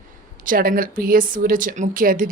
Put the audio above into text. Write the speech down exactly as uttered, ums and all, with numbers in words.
ചടങ്ങിൽ P S Sooraj മുഖ്യാതിഥി.